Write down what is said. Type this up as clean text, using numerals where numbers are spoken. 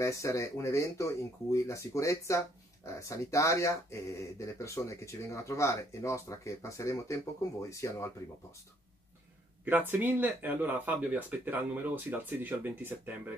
Essere un evento in cui la sicurezza sanitaria e delle persone che ci vengono a trovare e nostra che passeremo tempo con voi siano al primo posto. Grazie mille e allora Fabio vi aspetterà numerosi dal 16 al 20 settembre.